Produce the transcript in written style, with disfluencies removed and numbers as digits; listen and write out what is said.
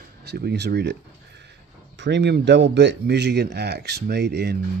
See if we can read it. Premium double bit Michigan axe made in